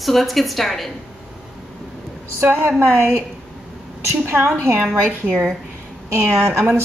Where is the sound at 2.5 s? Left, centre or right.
Right.